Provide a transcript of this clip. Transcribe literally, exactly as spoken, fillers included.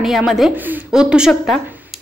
यामध्ये ओतू शकता.